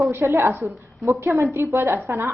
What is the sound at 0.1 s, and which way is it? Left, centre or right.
A woman's voice, right.